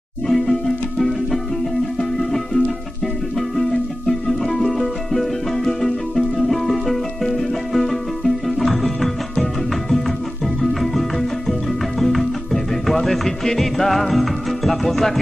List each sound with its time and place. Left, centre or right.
0.3 s music: centre
4.3 s music: centre
10.6 s music: centre